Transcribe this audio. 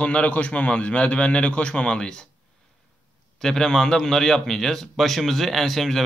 Balkonlara koşmamalıyız, merdivenlere koşmamalıyız. Deprem anında bunları yapmayacağız. Başımızı ensemizle